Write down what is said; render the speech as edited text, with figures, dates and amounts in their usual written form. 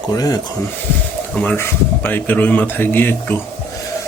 করে এখন আমার পাইপের ওই মাথায় গিয়ে একটু।